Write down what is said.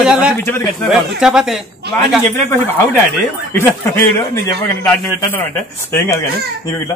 బిచ్చపతి ఖచ్చితంగా. బిచ్చపతి. నేను చెప్పిన కొంచెం ఆవు డాడీ ఇట్లా వీడు నేను చెప్పకండి డాడీని పెట్టంటారు అంటే ఏం కాదు కానీ నీకు ఇట్లా.